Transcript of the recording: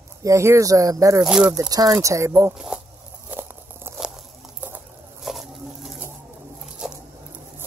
Yeah, here's a better view of the turntable.